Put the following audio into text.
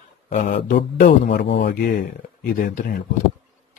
ದೊಡ್ಡ ಒಂದು ಮರ್ಮವಾಗಿ ಇದೆ ಅಂತಲೇ ಹೇಳ್ಬೋದು.